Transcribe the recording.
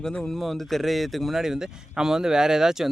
வந்து உண்மை வந்து தெரியறதுக்கு முன்னாடி வந்து நம்ம வந்து வேறு ஏதாச்சும்.